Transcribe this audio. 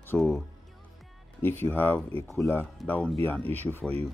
So if you have a cooler, that won't be an issue for you.